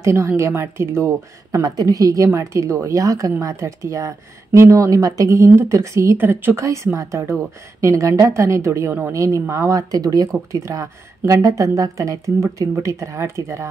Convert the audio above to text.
ಅತ್ತೆನೂ ಹಾಗೆ ಮಾಡ್ತಿದ್ಲು, ನಮ್ಮ ಅತ್ತೆನೂ ಹೀಗೆ ಮಾಡ್ತಿದ್ಲು, ಯಾಕೆ ಹಂಗೆ ಮಾತಾಡ್ತೀಯಾ ನೀನು? ನಿಮ್ಮ ಅತ್ತೆಗೆ ಹಿಂದೆ ತಿರುಗಿಸಿ ಈ ಥರ ಚುಕಾಯಿಸಿ ಮಾತಾಡು. ನಿನ್ನ ಗಂಡ ತಾನೇ ದುಡಿಯೋನು, ನೀನು ನಿಮ್ಮ ಮಾವ ಅತ್ತೆ ದುಡಿಯೋಕೆ ಹೋಗ್ತಿದ್ರಾ? ಗಂಡ ತಂದಾಗ್ತಾನೆ ತಿಂದ್ಬಿಟ್ಟು ತಿಂದ್ಬಿಟ್ಟು ಈ ಥರ ಆಡ್ತಿದ್ದಾರಾ?